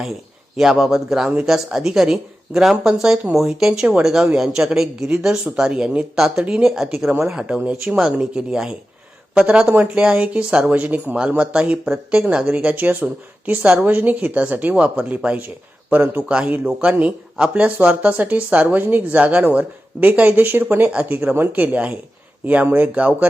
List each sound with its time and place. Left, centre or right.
0.5 s speech: centre
7.6 s speech: centre
15.9 s speech: right
16.3 s speech: centre